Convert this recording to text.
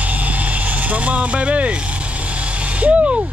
Come on, baby. Woo!